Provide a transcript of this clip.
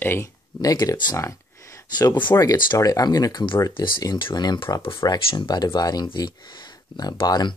a negative sign. So before I get started, I'm going to convert this into an improper fraction by dividing the bottom.